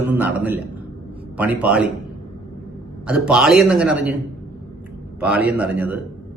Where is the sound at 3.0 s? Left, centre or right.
Centre.